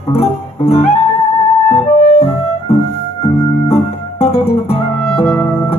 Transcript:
(no speech)